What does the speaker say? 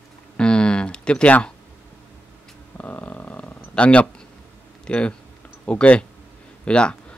Tiếp theo đăng nhập. Ok, được chưa?